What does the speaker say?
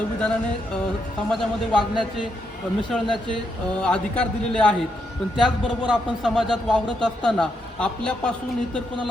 संविधानाने समाजामध्ये वागण्याचे, मिसळण्याचे अधिकार दिलेले आहेत, पण त्याचबरोबर आपण समाजात वावरत असताना आपल्यापासून इतर कोणाला.